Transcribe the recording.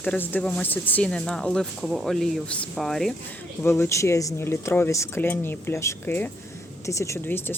Зараз дивимося ціни на оливкову олію в Спарі. Величезні літрові скляні пляшки. 1200.